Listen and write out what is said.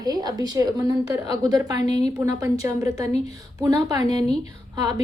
अभिषेक. मग नंतर अगोदर पाण्याने, पुन्हा पंचामृताने, पुन्हा पाण्याने हा.